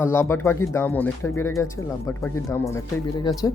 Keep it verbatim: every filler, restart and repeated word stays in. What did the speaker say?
আর lovebird পাখির দাম অনেকটাই বেড়ে গেছে, লাভবার্ড পাখির দাম অনেকটাই বেড়ে গেছে।